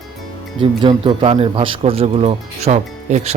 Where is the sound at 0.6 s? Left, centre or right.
Right.